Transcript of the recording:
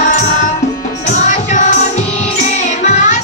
Dashami.